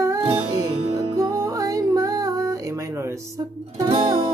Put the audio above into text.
A. Ako ay A minor. Saktan.